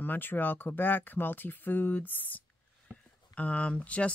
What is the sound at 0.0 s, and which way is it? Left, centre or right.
Speech, left.